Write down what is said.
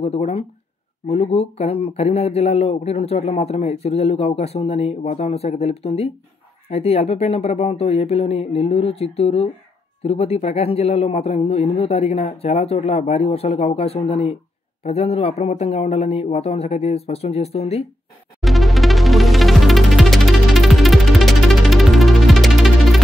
కొత్తగూడెం, ములుగు, కరీంనగర్ జిల్లాల్లో 1-2 చోట్ల మాత్రమే చిరుజల్లుకు అవకాశం ఉందని వాతావరణ శాఖ తెలుపుతుంది. అయితే అల్పపీడనం ప్రభావంతో ఏపీలోని నెల్లూరు, చిత్తూరు, తిరుపతి, ప్రకాశం జిల్లాల్లో మాత్రం 8వ తారీఖున చాలా చోట్ల భారీ వర్షాలకు అవకాశం ఉందని ప్రజలందరూ అప్రమత్తంగా ఉండాలని వాతావరణ శాఖ అయితే స్పష్టం చేస్తుంది.